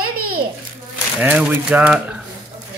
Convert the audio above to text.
And we got